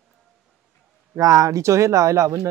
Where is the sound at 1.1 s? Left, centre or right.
Right.